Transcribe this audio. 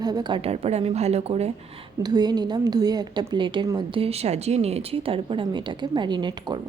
এভাবে কাটার পর আমি ভালো করে ধুয়ে নিলাম, ধুয়ে একটা প্লেটের মধ্যে সাজিয়ে নিয়েছি। তারপর আমি এটাকে ম্যারিনেট করব।